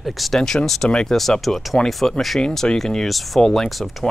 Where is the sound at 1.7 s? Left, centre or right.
Centre.